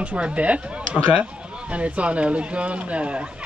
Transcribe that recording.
To our bed. Okay. And it's on a lagoon.